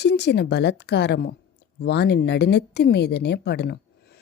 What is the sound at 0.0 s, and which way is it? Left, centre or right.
Speech, left.